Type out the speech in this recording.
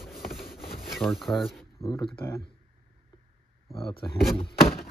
Short card. Ooh, look at that. Wow, it's a Hemi.